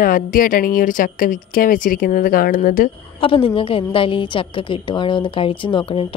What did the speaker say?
ആദ്യമായിട്ടാണ് ഈ ഒരു ചക്ക വിൽക്കാൻ വെച്ചിരിക്കുന്നത് കാണുന്നത്. അപ്പോൾ നിങ്ങൾക്ക് എന്തായാലും ഈ ചക്ക കിട്ടുവാണെങ്കിൽ ഒന്ന് കഴിച്ച് നോക്കണം.